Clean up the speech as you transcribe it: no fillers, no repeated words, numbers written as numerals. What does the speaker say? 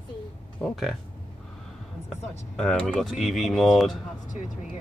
Okay. We go to EV mode.